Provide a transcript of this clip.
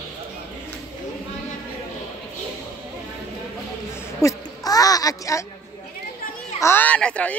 Aquí, nuestro.